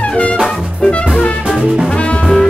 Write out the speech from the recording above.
(no speech)